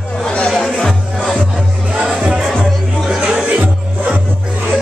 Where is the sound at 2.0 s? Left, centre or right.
Centre.